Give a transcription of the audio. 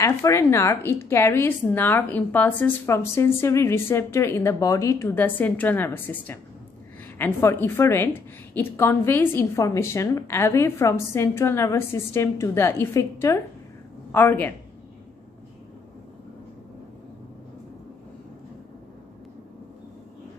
Afferent nerve, it carries nerve impulses from sensory receptor in the body to the central nervous system. And for efferent, it conveys information away from central nervous system to the effector organ.